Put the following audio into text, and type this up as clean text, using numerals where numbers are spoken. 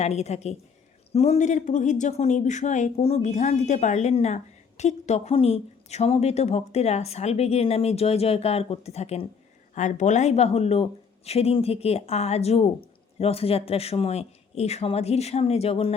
দাঁড়িয়ে থাকে। মন্দিরের পুরোহিত যখন এই বিষয়ে কোনো বিধান দিতে পারলেন না, ঠিক তখনই সমবেত ভক্তেরা সালবেগের নামে জয় জয়কার করতে থাকেন। আর বলাই বাহুল্য, সেদিন থেকে আজও রথযাত্রার সময় এই সমাধির সামনে জগন্নাথ।